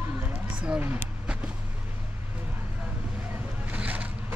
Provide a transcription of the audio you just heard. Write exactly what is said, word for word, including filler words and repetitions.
Sağ olun.